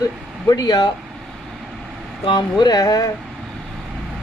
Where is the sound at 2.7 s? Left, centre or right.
Left.